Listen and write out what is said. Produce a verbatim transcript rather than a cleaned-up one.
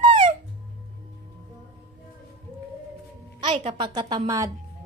Ay, kapag katamad.